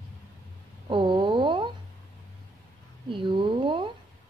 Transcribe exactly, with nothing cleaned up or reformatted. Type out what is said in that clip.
O U.